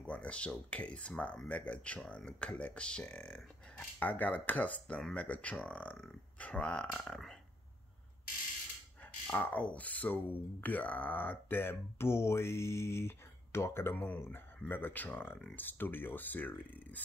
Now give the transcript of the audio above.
I'm gonna showcase my Megatron collection. I got a custom Megatron Prime. I also got that boy Dark of the Moon Megatron Studio Series.